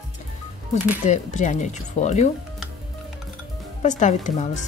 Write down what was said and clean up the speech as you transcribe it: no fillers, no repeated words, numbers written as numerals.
Uzmite prijanjajuću foliju, pa stavite malo.